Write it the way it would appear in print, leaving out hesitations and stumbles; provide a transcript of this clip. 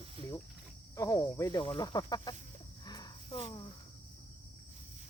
หลิว โอ้โห ไม่โดนหรอก